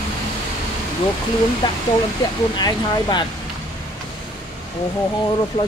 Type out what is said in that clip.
យកខ្លួនដាក់ចូលអន្ទាក់ខ្លួនឯងហើយបាទអូហូហូរត់ផ្លូវ។